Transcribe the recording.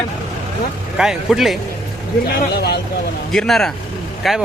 काय कुठले? गिरणारा. काय?